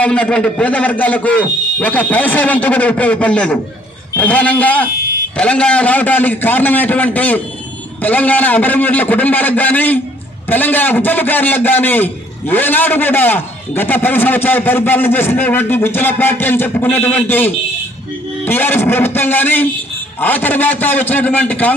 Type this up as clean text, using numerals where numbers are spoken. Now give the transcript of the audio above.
ఉన్నటువంటి పేద వర్గాలకు ఒక పైసా వంతు కూడా ఉపయోగపడలేదు. ప్రధానంగా తెలంగాణ రావడానికి కారణమైనటువంటి తెలంగాణ అమరవీరుల కుటుంబాలకు కానీ, తెలంగాణ ఉద్యమకారులకు కానీ ఏనాడు కూడా గత 10 సంవత్సరాలు పరిపాలన చేసినటువంటి ఉద్యమ పార్టీ అని చెప్పుకున్నటువంటి టీఆర్ఎస్ ప్రభుత్వం కానీ, ఆ తర్వాత వచ్చినటువంటి కాంగ్రెస్.